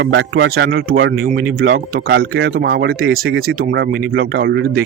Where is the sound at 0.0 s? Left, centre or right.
Right.